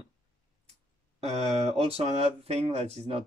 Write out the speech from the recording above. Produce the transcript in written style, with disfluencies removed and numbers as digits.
Also, another thing that is not